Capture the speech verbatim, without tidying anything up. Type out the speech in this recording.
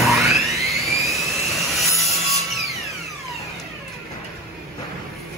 (no speech)